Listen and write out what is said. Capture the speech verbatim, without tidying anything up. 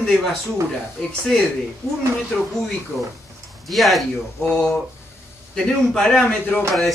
De basura excede un metro cúbico diario o tener un parámetro para decir.